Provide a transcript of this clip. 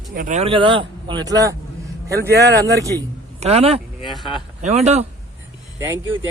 Driver కదా, మనం ఎట్లా హెల్ప్ చేయాలి అందరికి కానా? ఏమంటావు? Thank you.